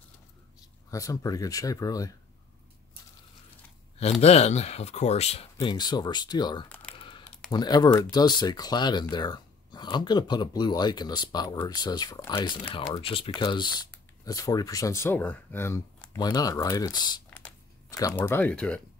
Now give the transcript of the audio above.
That's in pretty good shape, really. And then, of course, being Silver Steeler, whenever it does say clad in there, I'm going to put a blue Ike in the spot where it says for Eisenhower, just because it's 40% silver, and why not, right? It's got more value to it.